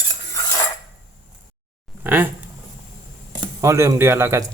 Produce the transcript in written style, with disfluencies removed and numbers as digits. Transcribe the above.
อ่ะ พอเริ่มเดือดแล้วก็